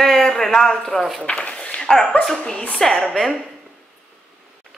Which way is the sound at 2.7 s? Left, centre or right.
Centre.